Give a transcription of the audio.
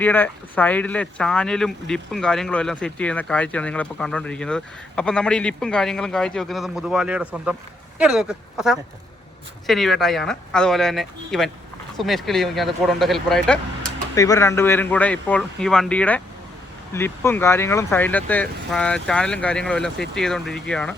വണ്ടിയുടെ സൈഡിലെ ചാനലും ലിപ്പും കാര്യങ്ങളും എല്ലാം സെറ്റ് ചെയ്യുന്ന കാഴ്ചയാണ് നിങ്ങളിപ്പോൾ കണ്ടുകൊണ്ടിരിക്കുന്നത്. അപ്പം നമ്മുടെ ഈ ലിപ്പും കാര്യങ്ങളും കാഴ്ച വെക്കുന്നത് മുതുവാലയുടെ സ്വന്തം ഇങ്ങോട്ട് നോക്ക് ശനി വേട്ടായിയാണ്. അതുപോലെ തന്നെ ഇവൻ സുമേഷ് കിളിയും ഇതിനകത്ത് കൂടെ ഉണ്ട് ഹെൽപ്പറായിട്ട്. അപ്പോൾ ഇവർ രണ്ടുപേരും കൂടെ ഇപ്പോൾ ഈ വണ്ടിയുടെ ലിപ്പും കാര്യങ്ങളും സൈഡിലത്തെ ചാനലും കാര്യങ്ങളും എല്ലാം സെറ്റ് ചെയ്തുകൊണ്ടിരിക്കുകയാണ്.